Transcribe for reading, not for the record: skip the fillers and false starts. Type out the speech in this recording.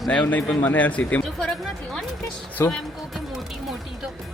ના, એવું નહીં, પણ મને યાર સિટી જો ફરક નથી હો નિકેશ. શું? તો એમ કહું કે મોટી મોટી તો.